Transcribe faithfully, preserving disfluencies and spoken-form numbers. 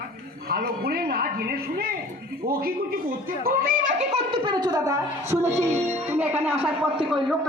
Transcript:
ভালো করে না জেনে শুনে ও কি কিছু করতে তুমি বা কি করতে পেরেছো দাদা? শুনেছি তুমি এখানে আসার পর থেকে ওই লোকটা।